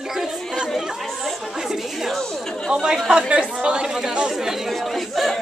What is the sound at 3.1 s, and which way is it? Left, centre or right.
Speech, centre.